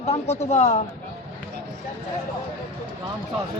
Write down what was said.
দাম কত বা? দাম।